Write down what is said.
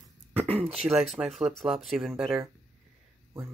She likes my flip-flops even better. When